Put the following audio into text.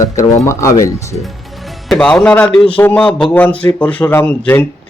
કરવામાં આવેલ છે. આવનારા દિવસોમાં ભગવાન શ્રી પરશુરામ જયંતિ.